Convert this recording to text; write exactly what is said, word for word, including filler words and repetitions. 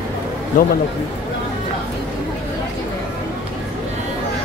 No, malaki.